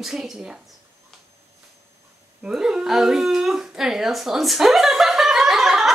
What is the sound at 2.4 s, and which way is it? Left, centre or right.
Speech, centre.